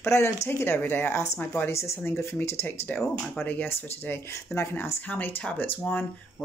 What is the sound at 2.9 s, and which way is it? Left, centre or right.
Speech, left.